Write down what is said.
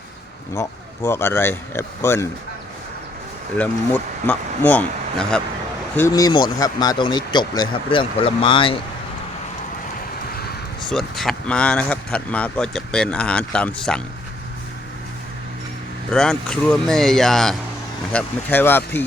เงาะพวกอะไรแอปเปิล ละมุดมะม่วงนะครับ คือมีหมดครับมาตรงนี้จบเลยครับ เรื่องผลไม้ ส่วนถัดมานะครับ ถัดมาก็จะเป็นอาหารตามสั่ง ร้านครัวแม่ยานะครับ ไม่ใช่ว่าพี่